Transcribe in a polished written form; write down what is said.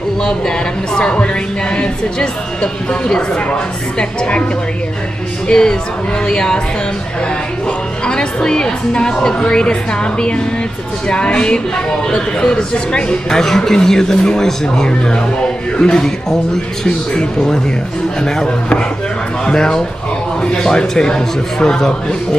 Love that. I'm gonna start ordering that. So just the food is spectacular here. It is really awesome. Honestly, it's not the greatest ambiance. It's a dive, but the food is just great. As you can hear the noise in here now, we were the only two people in here an hour ago. Now, 5 tables are filled up with all.